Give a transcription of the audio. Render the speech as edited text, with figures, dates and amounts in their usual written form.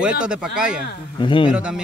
Vueltos de Pacaya. Pero también.